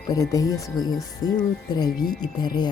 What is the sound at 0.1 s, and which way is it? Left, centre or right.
Speech, left.